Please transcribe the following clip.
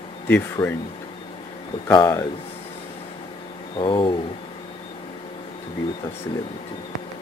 Different because, oh, to be with a celebrity.